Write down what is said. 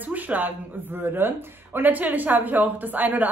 Zuschlagen würde. Und natürlich habe ich auch das ein oder